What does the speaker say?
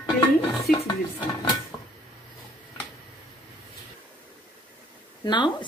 Till 6 degrees Celsius. Now